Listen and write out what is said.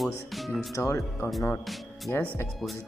Installed or not? Yes, Xposed.